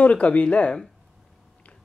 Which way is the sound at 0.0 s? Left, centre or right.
Left.